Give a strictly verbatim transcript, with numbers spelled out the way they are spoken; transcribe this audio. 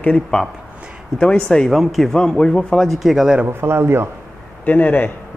Aquele papo. Então é isso aí, vamos que vamos. Hoje eu vou falar de quê, galera? Vou falar ali, ó, Teneré.